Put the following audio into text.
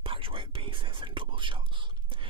Patchwork pieces and double shots.